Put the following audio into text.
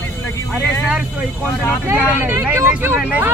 अरे सर, कौन से नोटिस? नहीं, नहीं सुन रहे, नहीं।